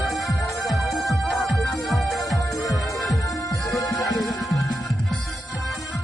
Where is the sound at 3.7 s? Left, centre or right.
Centre.